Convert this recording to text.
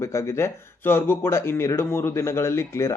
ಬೇಕಾಗಿದೆ. ಸೊ ಅವ್ರಿಗೂ ಕೂಡ ಇನ್ನು 2-3 ದಿನಗಳಲ್ಲಿ ಕ್ಲಿಯರ್.